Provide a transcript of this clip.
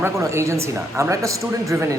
আমরা কোনো এজেন্সি না, আমরা একটা স্টুডেন্ট ড্রিভেন।